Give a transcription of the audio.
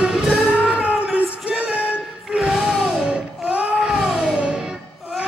Down on this killing floor. Oh.